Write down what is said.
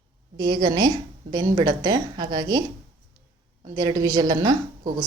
ಬೇಗನೆ ಬೆಂದ್ಬಿಡುತ್ತೆ. ಹಾಗಾಗಿ ಒಂದೆರಡು ವಿಷಲನ್ನು.